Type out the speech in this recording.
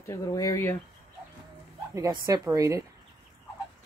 Their little area. They got separated.